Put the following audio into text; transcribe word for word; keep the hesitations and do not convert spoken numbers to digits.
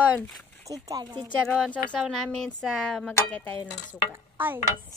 Chicharon. Chicharon. Sausaw namin sa maglagay tayo ng suka. Olive.